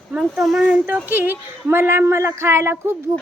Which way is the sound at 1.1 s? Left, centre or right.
Right.